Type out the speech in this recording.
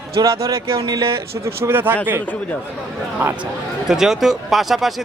জোড়া ধরে কেউ নিলে সুযোগ সুবিধা থাকবে? সুযোগ সুবিধা আছে। আচ্ছা, তো যেহেতু পাশাপাশি।